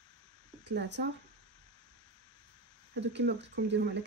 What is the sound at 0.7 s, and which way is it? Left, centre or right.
Speech, right.